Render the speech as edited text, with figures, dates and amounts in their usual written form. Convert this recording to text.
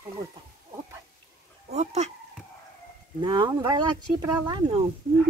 Vou botar. Opa! Opa! Não, não vai latir pra lá, não.